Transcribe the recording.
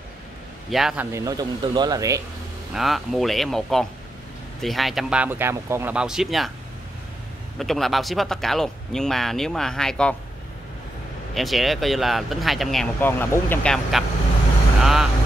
Giá thành thì nói chung tương đối là rẻ. Đó, mua lẻ một con thì 230k một con là bao ship nha. Nói chung là bao ship hết tất cả luôn. Nhưng mà nếu mà hai con em sẽ coi như là tính 200.000 một con là 400k một cặp. Đó.